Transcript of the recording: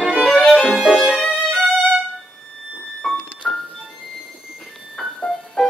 (no speech)